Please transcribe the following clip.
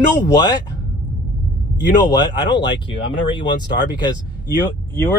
You know what? You know what? I don't like you. I'm gonna rate you 1 star because you are.